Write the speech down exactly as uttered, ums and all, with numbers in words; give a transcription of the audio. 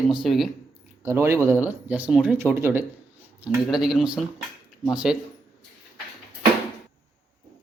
मस्तपैकी करवाली बोलतात त्याला, जास्त मोठे, छोटे छोटे. आणि इकडे देखील मस्त मासे आहेत.